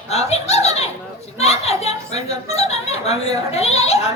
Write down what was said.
हा? शिकलो नाही. शिकलो. काय पाहिजे? पैंजण. असं बांगड्या. बांगड्या. हॉटेलला आली?